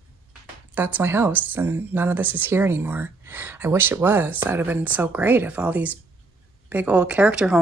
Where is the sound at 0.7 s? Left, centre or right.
Centre.